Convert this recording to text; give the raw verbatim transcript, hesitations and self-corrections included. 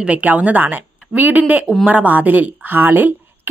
വെക്കാവുന്നതാണ്. വീടിന്റെ ഉമ്മറവാതിലിൽ, ഹാളിൽ.